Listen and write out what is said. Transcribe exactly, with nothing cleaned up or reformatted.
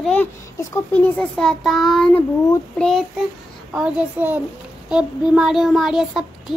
इसको पीने से शैतान, भूत, प्रेत और जैसे बीमारियाँ उमारियाँ सब ठीक।